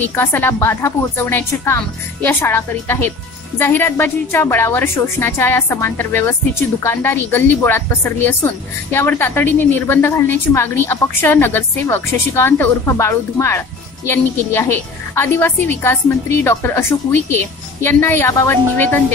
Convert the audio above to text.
विकासाला बाधा पोहोचवण्याचे काम या शाळा करीत आहेत. जाहिरातबाजीच्या बळावर शोषणाच्या या समांतर व्यवस्थेची दुकानदारी गल्लीबोळात पसरली असून यावर तातडीने निर्बंध घालण्याची मागणी अपक्ष नगरसेवक शशिकांत उर्फ बाळू धुमाळ यांनी केली आहे. आदिवासी विकास मंत्री डॉक्टर अशोक उईके यांना याबाबत निवेदन.